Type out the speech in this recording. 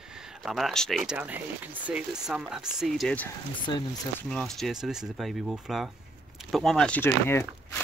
And actually down here you can see that some have seeded and sown themselves from last year, so this is a baby wallflower. But what I'm actually doing here